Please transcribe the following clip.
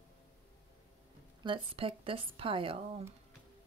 Let's pick this pile.